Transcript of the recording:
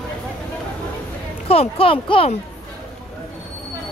Come, come, come.